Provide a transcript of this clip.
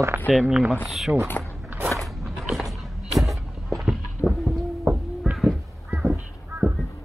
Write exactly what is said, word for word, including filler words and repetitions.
ってみましょう。